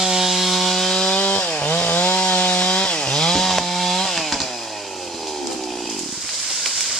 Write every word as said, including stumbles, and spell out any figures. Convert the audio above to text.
(no speech)